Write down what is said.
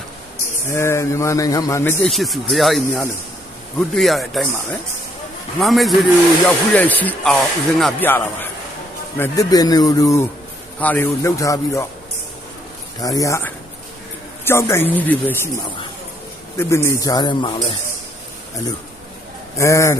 အဲမြန်မာနိုင်ငံမှာနှစ်ကျိပ်ရှစ်ဆူဘုရားကြီးများလို့အခုတွေ့ရတဲ့အတိုင်းပါပဲ။အမမိတ်ဆွေတွေကိုရောက်ဖူးတဲ့ရှိအောင်ဦးဇင်းကပြတာပါ။မဲ့သစ်ပင်တွေလိုဟာတွေကိုလှုပ်ထားပြီးတော့ဒါတွေကကျောက်တိုင်ကြီးတွေပဲရှိမှာပါ။သစ်ပင်တွေကြားထဲမှာပဲအဲ့လိုအဲ။